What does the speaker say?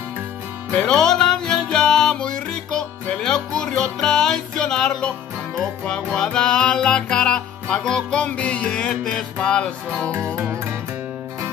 Pero Daniel, ya muy rico, se le ocurrió traicionarlo. Cuando fue a Guadalajara, pagó con billetes falsos.